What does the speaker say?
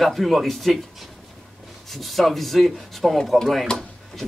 Rap humoristique. Si tu te sens visé, c'est pas mon problème. J'ai